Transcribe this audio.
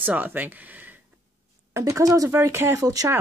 Sort of thing. And because I was a very careful child,